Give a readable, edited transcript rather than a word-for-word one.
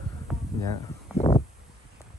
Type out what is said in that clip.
Dạ.